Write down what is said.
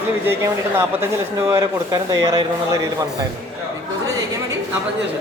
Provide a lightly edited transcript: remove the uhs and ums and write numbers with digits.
വിജയിക്കാൻ വേണ്ടിയിട്ട് 45 ലക്ഷം രൂപ വരെ കൊടുക്കാനും തയ്യാറായിരുന്നു എന്നുള്ള രീതിയിൽ പറഞ്ഞിട്ടുണ്ടായിരുന്നു. ബിഗ് ബോസിൽ ജയിക്കാൻ വേണ്ടി 45 ലക്ഷം.